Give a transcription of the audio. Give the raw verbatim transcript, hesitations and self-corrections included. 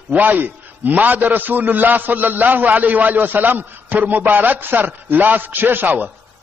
وایي، ما د رسول الله صلی الله علیه و وسلم پر مبارک سر لاس کښېښاوه.